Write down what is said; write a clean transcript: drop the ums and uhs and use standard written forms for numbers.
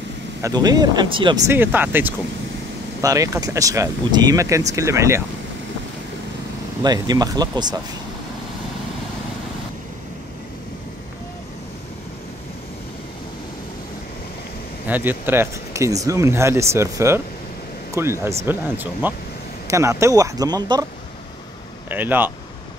هادو غير أمثلة بسيطة عطيتكم طريقه الأشغال، وديما كنتكلم عليها. الله يهدي ما خلق وصافي. هذه الطريق كينزلوا منها les surfeurs، كلها زبل. هانتوما كنعطيو واحد المنظر على.